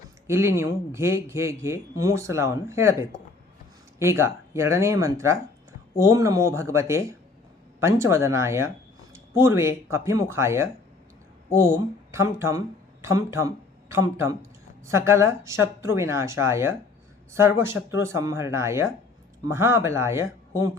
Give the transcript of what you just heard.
ಇಲ್ಲಿ ನೀವು ಘೇ ಘೇ ಘೇ ಮೂರು ಸಲವನ್ನು ಹೇಳಬೇಕು. ಈಗ ಎರಡನೇ ಮಂತ್ರ, ಓಂ ನಮೋ ಭಗವತೆ ಪಂಚವದನಾಯ ಪೂರ್ವೆ ಕಪಿಮುಖಾಯ ಓಂ ಠಂ ಠಂ ಠಂ ಠಂ ಠಂ ಠಂ ಸಕಲ ಶತ್ರು ವಿನಾಶಾಯ ಸರ್ವಶತ್ರು ಸಂಹರಣಾಯ ಮಹಾಬಲಾಯ ಹೋಂ.